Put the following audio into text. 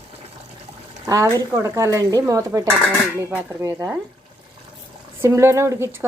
ఆవిరికి ఉడకాలండి. మూత పెట్టేద్దాం ఇడ్లీ పాత్ర మీద. సిమ్లోనే ఉడికించుకో.